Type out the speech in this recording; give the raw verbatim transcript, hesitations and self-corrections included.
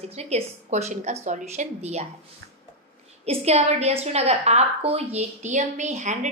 Six में किस question का सॉल्यूशन दिया है। इसके अलावा डियर स्टूडेंट, अगर आपको ये टी एम में हैंड।